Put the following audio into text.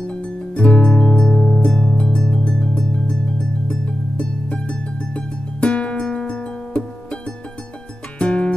(no speech)